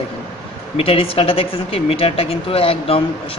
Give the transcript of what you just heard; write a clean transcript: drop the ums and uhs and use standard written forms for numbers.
Metre স্কেলটা দেখতেছেন কি, মিটারটা কিন্তু একদম।